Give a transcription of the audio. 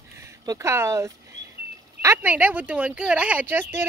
Because I think they were doing good. I had just did